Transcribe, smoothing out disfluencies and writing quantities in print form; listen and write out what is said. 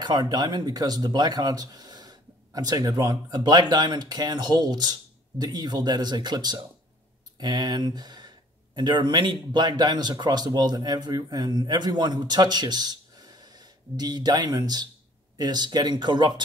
Heart Diamond, because the Black Heart, I'm saying that wrong, a black diamond can hold the evil that is Eclipso. And there are many black diamonds across the world, and everyone who touches the diamonds is getting corrupted.